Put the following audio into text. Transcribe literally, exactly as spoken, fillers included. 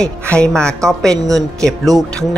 ให้มาก็เป็นเงินเก็บลูกทั้ง